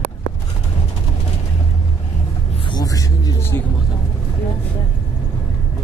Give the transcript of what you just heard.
Oh, wie schön die das hier gemacht haben. Ja.